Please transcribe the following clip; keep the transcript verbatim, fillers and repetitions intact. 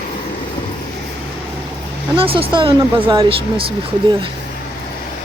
А нас оставили на базарі, щоб ми собі ходили.